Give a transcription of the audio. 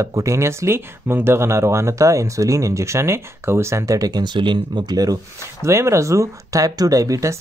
Subcutaneously موږ دغه ناروغانو ته انسولین injection کوو، synthetic انسولین موږ لرو. دویم راځو type 2 diabetes.